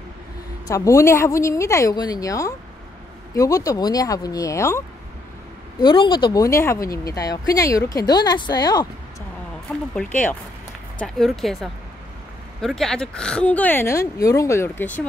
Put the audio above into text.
자, 모네 화분입니다. 요거는요. 요것도 모네 화분이에요. 요런 것도 모네 화분입니다요. 그냥 요렇게 넣어놨어요. 자, 한번 볼게요. 자, 요렇게 해서 요렇게 아주 큰 거에는 요런 걸 요렇게 심어.